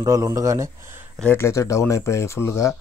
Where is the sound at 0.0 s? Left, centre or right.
Right.